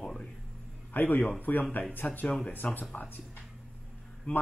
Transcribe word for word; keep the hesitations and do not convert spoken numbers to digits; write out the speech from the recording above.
女。喺個約翰福音第七章第三十八節。